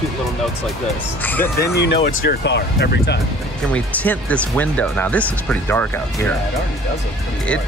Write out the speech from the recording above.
Cute little notes like this. Then you know it's your car every time. Can we tint this window? Now this looks pretty dark out here. Yeah, it already does look pretty dark.